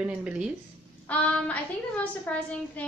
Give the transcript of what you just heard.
In Belize? I think the most surprising thing.